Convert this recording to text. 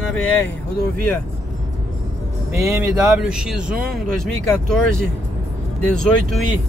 Na BR, rodovia BMW X1 2014 18i.